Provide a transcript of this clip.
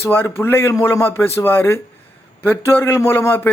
பேசுவார், பிள்ளைகள் மூலமாக பேசுவார், பெற்றோர்கள் மூலமாக.